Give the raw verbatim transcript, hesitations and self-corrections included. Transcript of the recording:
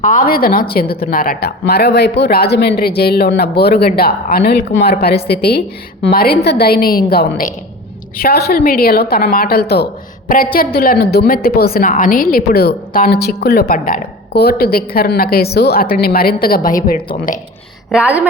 ఆవేదన చెందుతున్నారట. మరోవైపు రాజమండ్రి జైల్లో ఉన్న బోరుగడ్డ అనిల్ కుమార్ పరిస్థితి మరింత దయనీయంగా ఉంది. సోషల్ మీడియాలో తన మాటలతో ప్రత్యర్థులను దుమ్మెత్తిపోసిన అనిల్ ఇప్పుడు తాను చిక్కుల్లో పడ్డాడు. కోర్టు ధిక్కరణ కేసు అతన్ని మరింతగా భయపెడుతుంది. రాజమండ్రి.